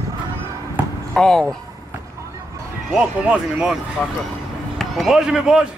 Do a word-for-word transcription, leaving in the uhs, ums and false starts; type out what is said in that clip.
Oh. Bog, pomozi mi, molim te. Tako je. Pomozi mi, Bože.